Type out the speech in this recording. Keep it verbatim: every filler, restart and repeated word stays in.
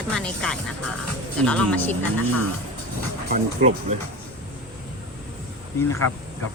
มาในไก่นะคะ เดี๋ยวเราลองมาชิมกันนะคะ ฟันกลบเลย นี่นะครับกา